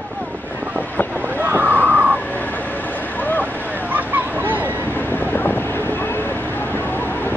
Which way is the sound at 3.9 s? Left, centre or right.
Right.